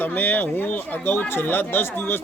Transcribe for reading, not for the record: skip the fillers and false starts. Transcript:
હું અગાઉ છેલ્લા 10 દિવસ.